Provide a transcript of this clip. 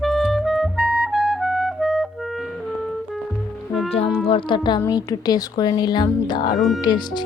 জাম ভর্তাটা আমি একটু টেস্ট করে নিলাম, দারুণ টেস্ট।